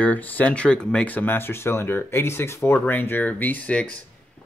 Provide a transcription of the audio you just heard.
Centric makes a master cylinder. 86 Ford Ranger V6.